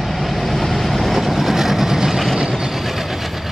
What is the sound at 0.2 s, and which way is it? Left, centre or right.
Vehicle, centre.